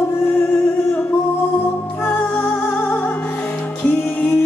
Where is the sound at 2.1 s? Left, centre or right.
Left.